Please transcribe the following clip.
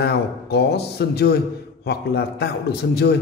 Nào có sân chơi hoặc là tạo được sân chơi.